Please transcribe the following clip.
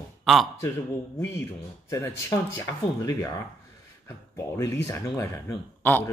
啊，这是我无意中在那墙夹缝子里边还包了里三层外三层。哦。我这。